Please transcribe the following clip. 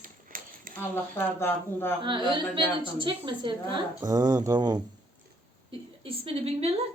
Allah da bunda Ha, öğretmenin için çekme Serkan. Ha tamam. İsmini bilmiyorlar.